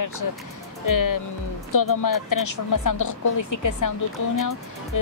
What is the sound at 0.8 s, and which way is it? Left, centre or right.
Speech, left.